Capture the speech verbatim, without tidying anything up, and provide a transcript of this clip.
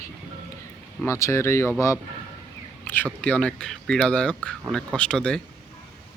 মাছের এই অভাব সত্যি অনেক পীড়াদায়ক, অনেক কষ্ট দেয়।